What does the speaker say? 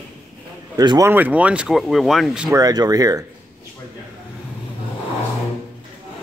There's one with one square edge over here.